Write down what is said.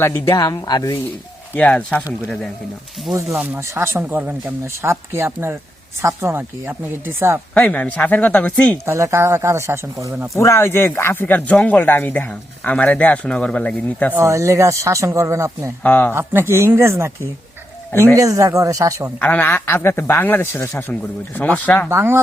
লাডি দেখাম আর ওই ইয়া শাসন করে দেন কিনা। বুঝলাম না, শাসন করবেন কেমনে? সাপ কি আপনার ছাত্র নাকি? আপনি কি টিচার? ভাই, আমি সাপের কথা কইছি? তাহলে কার শাসন করবেন আপনি? পুরা ওই যে আফ্রিকার জঙ্গলটা আমি দেখাম, আমারে দেখাশোনা করবার লাগি নিতাছে। ও, এর লেগা শাসন করবেন আপনি? হ্যাঁ। আপনি কি ইংরেজ নাকি? ইংরেজরা করে শাসন। আর আমি আজকে বাংলাদেশের শাসন করবো, এটা সমস্যা। বাংলা।